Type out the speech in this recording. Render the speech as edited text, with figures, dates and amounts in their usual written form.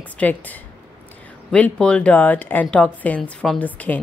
Extract will pull dirt and toxins from the skin.